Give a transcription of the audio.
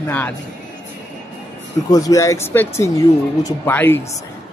Because we are expecting you ukuthi ubhayise.